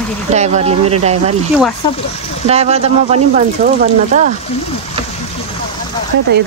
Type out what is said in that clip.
ड्राइभरले, मेरो ड्राइभरले। ड्राइभर त म पनि बन्छु हौ, बन्न त। खै त।